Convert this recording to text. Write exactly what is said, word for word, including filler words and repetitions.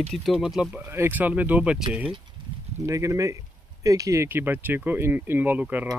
तो मतलब एक साल में दो बच्चे हैं, लेकिन मैं एक ही एक ही बच्चे को इन इन्वॉल्व कर रहा।